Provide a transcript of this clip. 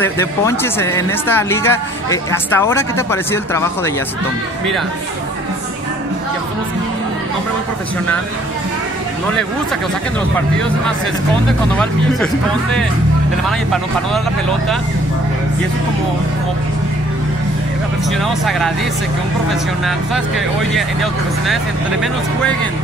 De ponches en esta liga. Hasta ahora, ¿qué te ha parecido el trabajo de Yasutomo? Mira, Yasutomo es un hombre muy profesional. No le gusta que lo saquen de los partidos, es más, se esconde cuando va al pitcher, se esconde del manager para no dar la pelota. Y eso como aficionado se agradece que un profesional, sabes que hoy en día los profesionales entre menos jueguen,